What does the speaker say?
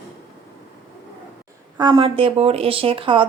আমার দেবর এসে খাওয়া।